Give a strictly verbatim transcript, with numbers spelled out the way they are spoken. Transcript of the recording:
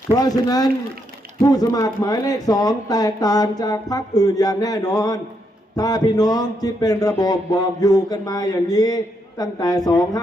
เพราะฉะนั้นผู้สมัครหมายเลขสองแตกต่างจากพรรคอื่นอย่างแน่นอน ถ้าพี่น้องคิดเป็นระบบบอกอยู่กันมาอย่างนี้ตั้งแต่